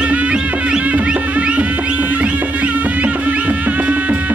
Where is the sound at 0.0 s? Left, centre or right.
Right.